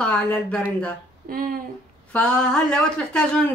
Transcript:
على البرندة. فهلا وقت بحتاجهم.